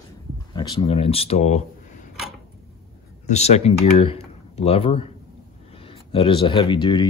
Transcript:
Next, I'm going to install the second gear lever. That is a heavy duty.